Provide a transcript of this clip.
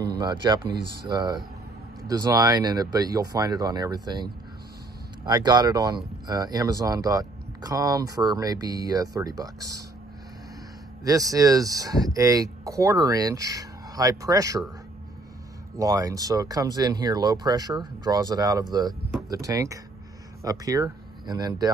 Japanese design, but you'll find it on everything. I got it on Amazon.com for maybe 30 bucks. This is a 1/4 inch high pressure line. So it comes in here low pressure, draws it out of the tank up here, and then